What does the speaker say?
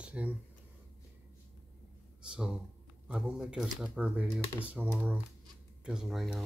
Him. So I will make a separate video of this tomorrow, because right now.